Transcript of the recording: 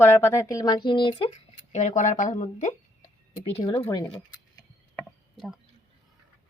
কলার পাতায় তেল মাখিয়ে নিয়েছে, এবারে কলার পাতার মধ্যে এই পিঠেগুলো ভরে নেব। দাও।